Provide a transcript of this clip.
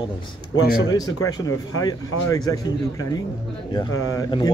Well, so there is the question of how exactly you do planning. Yeah. And